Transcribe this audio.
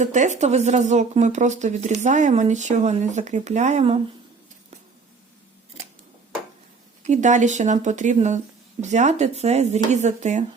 Це тестовий зразок, ми просто відрізаємо, нічого не закріпляємо. І далі, що нам потрібно взяти, це зрізати.